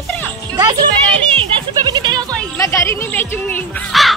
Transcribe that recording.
10 रुपए नहीं, 10 रुपए भी नहीं देगा कोई। मैं घर ही नहीं बेचूंगी।